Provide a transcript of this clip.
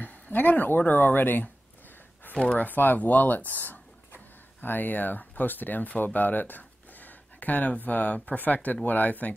I got an order already for 5 wallets. I posted info about it. I kind of perfected what I think.